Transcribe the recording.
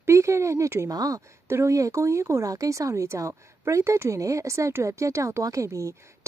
ပြီးခဲ့တဲ့နှစ်တွေမှာ သူတို့ရဲ့ကိုရေးကိုယ်တာကိစ္စတွေကြောင့် ပရိသတ်တွေနဲ့အဆက်အသွယ်ပြတ်တောက်သွားခဲ့ပြီး။